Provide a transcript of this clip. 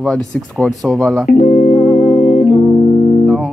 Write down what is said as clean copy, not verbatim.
Over the sixth chord, sol, la. Now